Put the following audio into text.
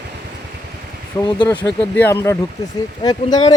সমুদ্র সৈকত দিয়ে আমরা ঢুকতেছি। কোন জায়গায়?